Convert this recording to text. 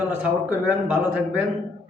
Support করবেন, ভালো থাকবেন।